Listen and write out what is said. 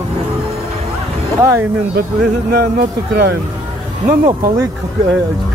Ah, I mean, but this is not to crime. No, police.